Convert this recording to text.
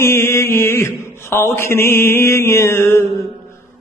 Hokini.